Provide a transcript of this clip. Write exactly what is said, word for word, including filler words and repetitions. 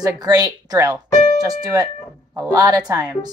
Is a great drill. Just do it a lot of times.